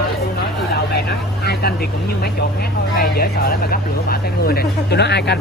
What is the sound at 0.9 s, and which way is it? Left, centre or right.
Speech, left.